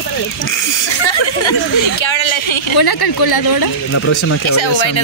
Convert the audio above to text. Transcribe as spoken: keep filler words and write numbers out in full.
Que ahora le Una calculadora. La próxima que vayas a Esa buena.